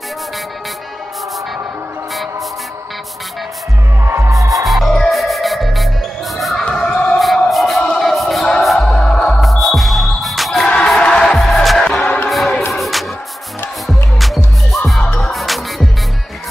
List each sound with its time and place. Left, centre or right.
4.0 s music: right
4.3 s music: right
4.6 s music: centre
6.3 s a sound: centre
6.6 s music: centre
7.2 s a sound: centre
8.0 s music: centre
11.0 s music: centre
11.4 s music: centre
12.3 s choir: centre
12.7 s music: centre